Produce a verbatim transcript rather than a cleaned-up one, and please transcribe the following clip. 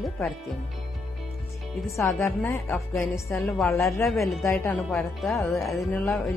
പരത്തിയാൽ മതി. ഇത് സാധാരണ അഫ്ഗാനിസ്ഥാനിൽ വളരെ വലുതായിട്ടാണ് പരത്തുക. അത് അതിനുള്ള.